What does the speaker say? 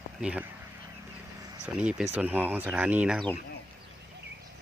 นี่ครับ ส่วนนี้เป็นส่วนหัวของสถานีนะครับผม